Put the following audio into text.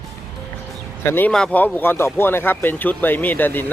คันนี้มาพร้อมอุปกรณ์ต่อพ่วงนะครับ เป็นชุดใบมีดดันดิน